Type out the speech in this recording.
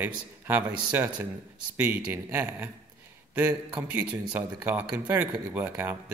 Have a certain speed in air, the computer inside the car can very quickly work out the